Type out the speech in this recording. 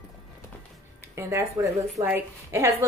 And that's what it looks like. It has a